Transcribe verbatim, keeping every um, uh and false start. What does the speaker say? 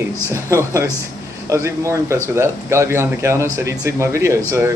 So I was, I was even more impressed with that. The guy behind the counter said he'd seen my video, so.